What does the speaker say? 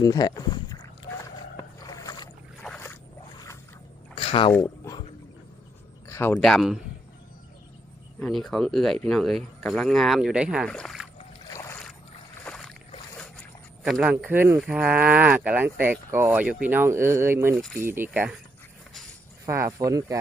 แท้ ข้าวดำ อันนี้ของเอื้อยพี่น้องเอ้ย กำลังงามอยู่ได้ค่ะ กำลังขึ้นค่ะ กำลังแตกกออยู่พี่น้องเอ้ย มื้อนี้ปีนี้กะ ฟ้าฝนกะ